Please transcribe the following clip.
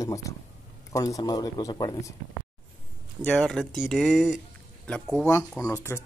Les muestro. Con el desarmador de cruz, acuérdense. Ya retiré la cuba con los tres.